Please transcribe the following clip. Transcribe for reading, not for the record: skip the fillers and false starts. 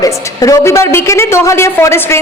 রবিবার বিকেলে দোহালিয়া ফরেস্ট।